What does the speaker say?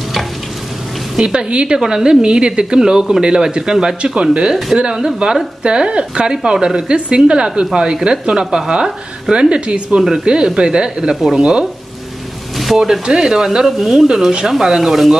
இப்போ ஹீட்டை கொண்டு வந்து மீடியத்துக்கும் லோவுக்கும் இடையில வச்சிருக்கேன். வச்சுக்கொண்டு இதில் வந்து வறுத்த கறி பவுடர் இருக்குது, சிங்கிள் ஆக்கள் பாவிக்கிற துணப்பகா 2 டீஸ்பூன் இருக்குது. இப்போ இதை இதில் போடுங்க. போட்டுட்டு இதை வந்து ஒரு 3 நிமிஷம் வதங்க விடுங்க.